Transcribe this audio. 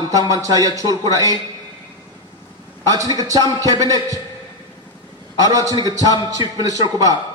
Dingtangmancha ia cholko ra·e, an·chingni gitcham cabinet aro an·chingni gitcham Chief Minister-koba.